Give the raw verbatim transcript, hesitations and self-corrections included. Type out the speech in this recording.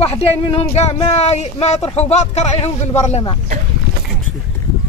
واحدين منهم قاع ما ما يطرحوا باط كرعيهم في البرلمان.